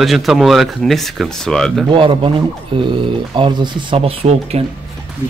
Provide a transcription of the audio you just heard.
Aracın tam olarak ne sıkıntısı vardı? Bu arabanın arızası sabah soğukken bir